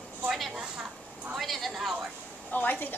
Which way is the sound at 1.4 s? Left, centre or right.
Centre.